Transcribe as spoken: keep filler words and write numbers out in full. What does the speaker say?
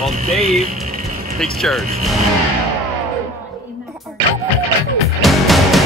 While Dave takes charge.